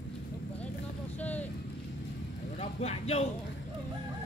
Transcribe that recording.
Coba kenapa sih? Ora banyu.